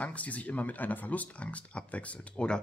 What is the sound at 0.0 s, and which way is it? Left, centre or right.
Speech, left.